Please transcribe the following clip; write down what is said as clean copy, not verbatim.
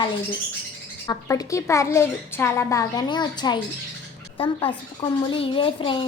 రాలేదు. అప్పటికీ పర్లేదు, చాలా బాగానే వచ్చాయి. మొత్తం పసుపు కొమ్ములు ఇవే ఫ్రెండ్స్.